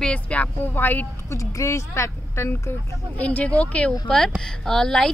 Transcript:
Base पे आपको white कुछ ग्रे पैटर्न इंडिगो के ऊपर लाइट।